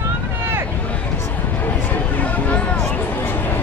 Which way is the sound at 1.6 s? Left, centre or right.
Left.